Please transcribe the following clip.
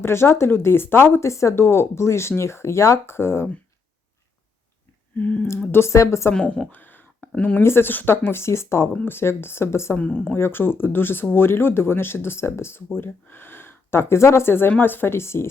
Ображати людей, ставитися до ближніх як до себе самого. Ну, мені здається, що так ми всі ставимося, як до себе самого. Якщо дуже суворі люди, вони ще до себе суворі. Так, і зараз я займаюся фарісією.